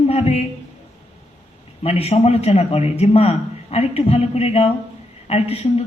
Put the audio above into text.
ভাবে মানে সমালোচনা করে যে মা আরেকটু ভালো করে গাও, আরেকটু সুন্দর।